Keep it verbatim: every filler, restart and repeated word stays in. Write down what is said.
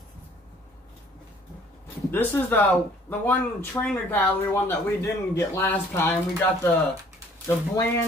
This is the, the one trainer gallery one that we didn't get last time. We got the, the bland.